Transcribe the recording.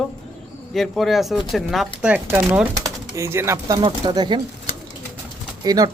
এরপরে আছে হচ্ছে নাপ্তা একটা নর, এই যে নাপ্তা নরটা দেখেন, এই নর।